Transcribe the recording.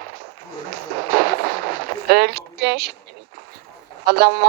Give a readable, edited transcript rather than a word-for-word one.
Öldü şimdi. Adam var.